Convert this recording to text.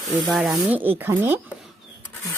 এবার আমি এখানে।